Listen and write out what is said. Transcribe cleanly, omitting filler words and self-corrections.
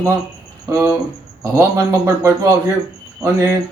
હવામાનમાં પણ પલટો આવશે અને.